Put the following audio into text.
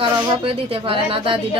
অভাবে দিতে পারে না দাদি।